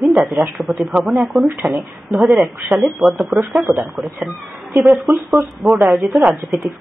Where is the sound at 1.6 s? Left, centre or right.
Right.